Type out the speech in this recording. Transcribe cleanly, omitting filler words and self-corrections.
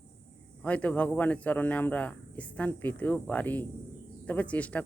হয়তো ভগবানের চরণে আমরা স্থান পেতেও পারি, তবে চেষ্টা।